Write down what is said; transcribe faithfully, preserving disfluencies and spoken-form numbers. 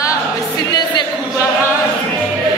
Sineze kuba hanze.